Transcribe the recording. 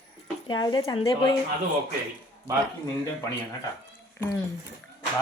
രാവിലെ ചന്തയിൽ പോയി. അത് ഓക്കെ, ബാക്കി നിന്റെ പണിയാണ് കേട്ടാ.